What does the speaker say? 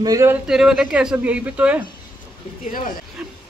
मेरे वाले तेरे वाले क्या सब यही पे तो है। तेरे वाला।